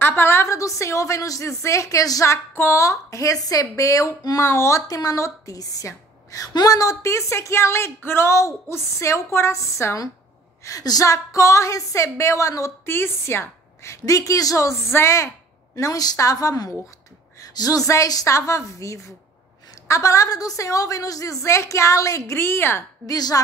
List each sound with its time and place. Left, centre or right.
0.0 s a woman's voice: left
2.3 s speech: left
4.4 s a woman's voice: left
4.8 s a woman's voice: left
10.6 s speech: left
12.8 s speech: left
14.9 s a woman's voice: left
15.7 s a woman's voice: left
22.4 s a woman's voice: left
23.0 s a woman's voice: left